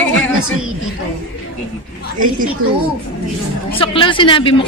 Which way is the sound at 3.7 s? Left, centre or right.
Centre.